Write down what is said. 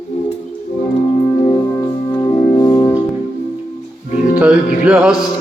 Witaj, gwiazdko.